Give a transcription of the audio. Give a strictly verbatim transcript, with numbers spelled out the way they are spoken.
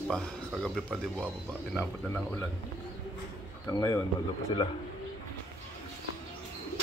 Pa, kagabi pa di bumababa, inabot na ng ulan. At ngayon, nandun pa sila.